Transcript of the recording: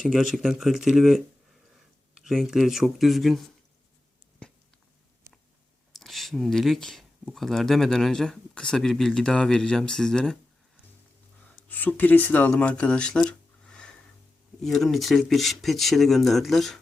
Gerçekten kaliteli ve renkleri çok düzgün. Şimdilik bu kadar demeden önce kısa bir bilgi daha vereceğim sizlere. Su piresi de aldım arkadaşlar. Yarım litrelik bir pet şişe de gönderdiler.